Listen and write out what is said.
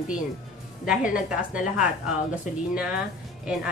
Dahil nagtaas na lahat, gasolina and